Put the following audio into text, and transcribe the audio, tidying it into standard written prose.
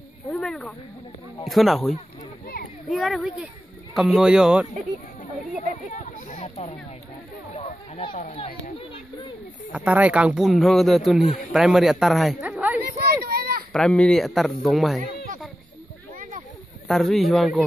Hui man ko. Ithona hui. Hui are hui ke. Kam no yo. Atar hai kangpun ho do tun hi primary atar hai. Primary atar dong ma hai. Atar zui hiwang ko.